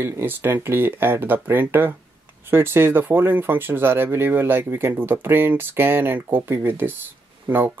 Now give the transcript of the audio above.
Instantly at the printer. So it says the following functions are available, like we can do the print, scan and copy with this. Now